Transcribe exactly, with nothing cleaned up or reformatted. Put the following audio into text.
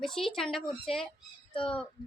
বেশি ঠান্ডা পড়ছে তো।